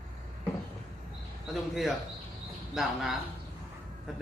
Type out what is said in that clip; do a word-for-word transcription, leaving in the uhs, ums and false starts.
Ta dùng thìa đảo lá.